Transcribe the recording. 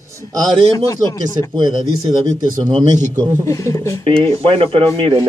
Haremos lo que se pueda, dice David que sonó a México. Sí, bueno, pero miren,